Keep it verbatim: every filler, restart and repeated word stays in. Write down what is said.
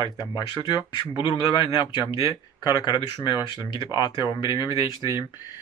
Tarihten başlatıyor. Şimdi bu durumda ben ne yapacağım diye kara kara düşünmeye başladım. Gidip A T on birimi mi değiştireyim?